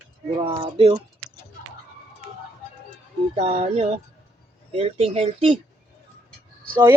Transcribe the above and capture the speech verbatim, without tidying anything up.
Grabe oh. Kita nyo, oh. Healthy healthy. So,